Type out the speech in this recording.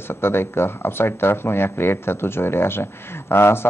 સતત એક અપસાઇડ તરફનું અહીંયા ક્રિએટ થતું જોઈ રહ્યા છે.